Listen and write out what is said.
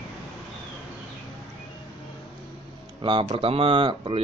Langkah pertama perlu.